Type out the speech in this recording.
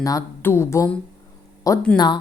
Над дубом. Одна.